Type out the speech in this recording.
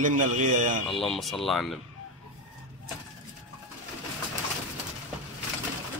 علمنا الغيه يعني. اللهم صل على النبي.